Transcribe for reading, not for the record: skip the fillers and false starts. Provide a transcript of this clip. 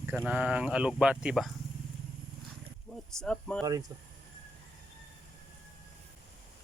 Kanang alugbati ba? What's up, mga karinso?